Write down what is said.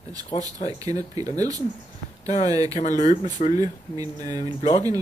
/Kenneth Peter Nielsen. Der kan man løbende følge min blogindlæg.